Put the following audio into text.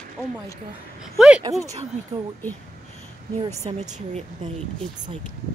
Oh my God. What? Every time we go in near a cemetery at night, it's like